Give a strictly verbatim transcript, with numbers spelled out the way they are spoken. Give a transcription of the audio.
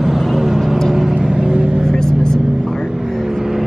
Christmas in the park.